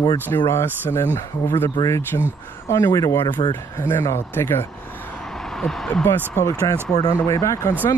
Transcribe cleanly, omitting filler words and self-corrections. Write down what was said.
Towards New Ross and then over the bridge and on your way to Waterford, and then I'll take a bus, public transport on the way back on Sunday.